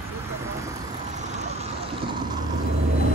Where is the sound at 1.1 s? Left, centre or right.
Right.